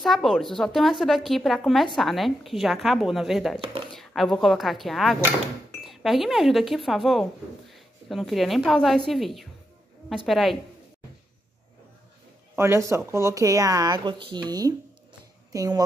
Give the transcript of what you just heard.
Sabores. Eu só tenho essa daqui pra começar, né? Que já acabou, na verdade. Aí eu vou colocar aqui a água. Berguinho, me ajuda aqui, por favor. Eu não queria nem pausar esse vídeo. Mas peraí. Olha só, coloquei a água aqui. Tem um